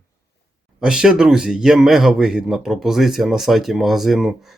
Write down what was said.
А ще, друзі, є мега вигідна пропозиція на сайті магазину.